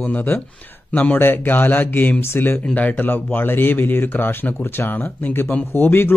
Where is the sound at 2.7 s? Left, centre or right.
Left.